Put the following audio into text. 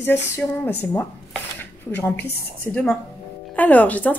Bah, c'est moi. Faut que je remplisse, c'est demain. Alors, j'étais en